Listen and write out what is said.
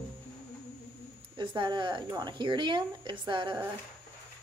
Is that a, you want to hear it again? Is that a...